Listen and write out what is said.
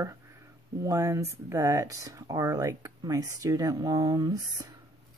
Ones that are like my student loans.